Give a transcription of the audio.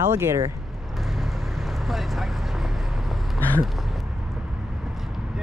Alligator.